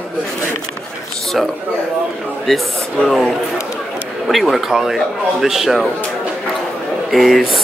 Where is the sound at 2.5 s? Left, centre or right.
Centre.